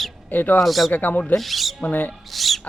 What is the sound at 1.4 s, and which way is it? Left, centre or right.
Speech, centre.